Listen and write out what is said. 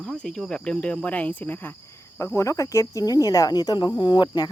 เฮาสิอยู่แบบเดิมๆ บ่ได้จั่งซี้แหมค่ะ บักหูดเฮาก็เก็บกินอยู่นี่แหละ นี่ต้นบักหูดเนี่ย